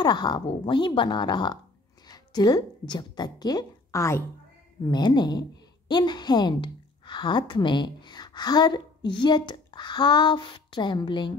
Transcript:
रहा, वो वहीं बना रहा। टिल जब तक के आई मैंने, इन हैंड हाथ में, हर yet half trembling.